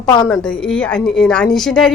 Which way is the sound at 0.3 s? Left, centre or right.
Centre.